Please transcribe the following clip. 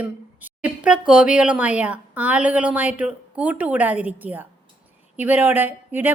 ക്ഷിപ്രകോപികളുമായ ആളുകളുമായിട്ട് കൂട്ടുകൂടാതിരിക്കുക. ഇവരോട്.